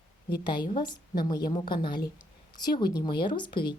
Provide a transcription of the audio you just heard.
Вітаю вас на моєму каналі. Сьогодні моя розповідь.